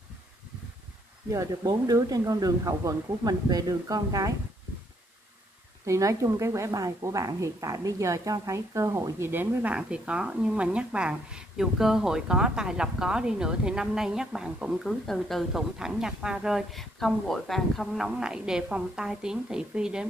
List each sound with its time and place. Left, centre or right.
1.3 s speech: right
5.9 s a woman's voice: right
9.2 s speech: right
9.7 s a woman's voice: centre
14.9 s speech: centre
15.8 s a woman's voice: centre
16.7 s speech: centre
18.1 s a woman's voice: centre